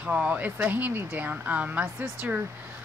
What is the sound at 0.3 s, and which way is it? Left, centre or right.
Speech, right.